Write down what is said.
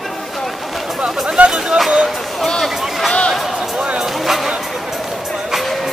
한번 조심하고.